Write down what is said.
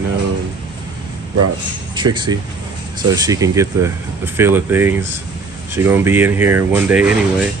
Brought Trixie so she can get the feel of things. She gonna be in here one day anyway.